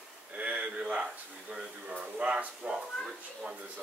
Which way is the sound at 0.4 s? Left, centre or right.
Right.